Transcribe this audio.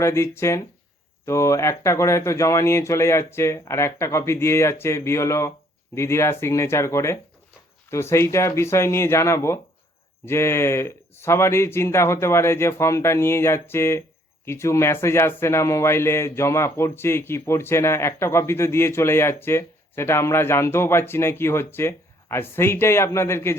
দিচ্ছেন। তো একটা করে তো জমা নিয়ে চলে যাচ্ছে, আর একটা কপি দিয়ে যাচ্ছে বিএলও দিদিরা সিগনেচার করে। তো সেইটা বিষয় নিয়ে জানাবো যে সবারই চিন্তা হতে পারে যে ফর্মটা নিয়ে যাচ্ছে, কিছু মেসেজ আসছে না মোবাইলে, জমা পড়ছে কি পড়ছে না, একটা কপি তো দিয়ে চলে যাচ্ছে, সেটা আমরা জানতেও পারছি না কি হচ্ছে। আর সেইটাই আপনাদেরকে।